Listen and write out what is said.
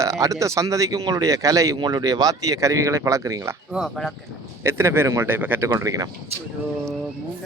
அடுத்த சந்ததிக்கு உங்களுடைய கலை, உங்களுடைய வாத்திய கருவிகளை பழக்கிறீங்களா? ஓ, பழக்கம். எத்தனை பேர் உங்கள்கிட்ட இப்போ கற்றுக்கொண்டிருக்கிறோம்? ஒரு 3.